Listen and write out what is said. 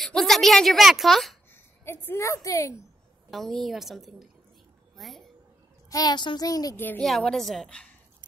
What's that behind your back, huh? It's nothing. Tell me you have something to give me. What? Hey, I have something to give you. Yeah, what is it?